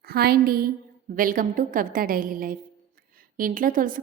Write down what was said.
Hi అండి, welcome to Kavitha daily life. ఇంట్లో తులసి.